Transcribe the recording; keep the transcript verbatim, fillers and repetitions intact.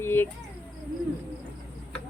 อีก